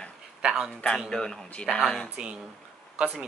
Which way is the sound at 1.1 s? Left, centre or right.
Centre.